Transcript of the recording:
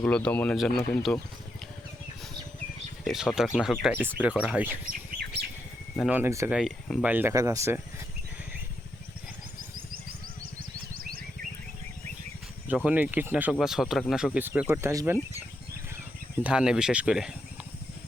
এগুলো দমনের জন্য কিন্তু এই ছত্রাকনাশকটা স্প্রে করা হয়। মানে অনেক জায়গায় বাইল দেখা যাচ্ছে। যখনই কীটনাশক বা ছত্রাকনাশক স্প্রে করতে আসবেন ধানে বিশেষ করে,